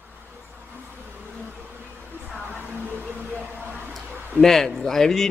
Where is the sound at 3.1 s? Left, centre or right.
Right.